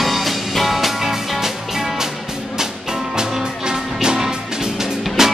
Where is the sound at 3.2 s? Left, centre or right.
Centre.